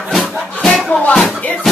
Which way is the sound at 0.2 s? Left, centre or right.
Left.